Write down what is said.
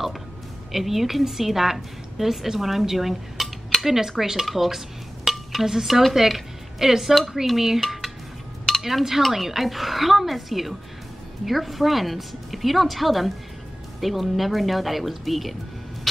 If you can see that, this is what I'm doing. Goodness gracious, folks. This is so thick. It is so creamy. And I'm telling you, I promise you, your friends, if you don't tell them, they will never know that it was vegan.